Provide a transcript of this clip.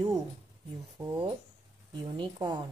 U. U for unicorn.